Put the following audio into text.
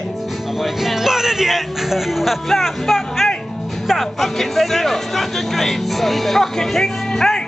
Come on, idiot! That fuck, hey! That fucking video! Standard grades! He fucking takes, hey!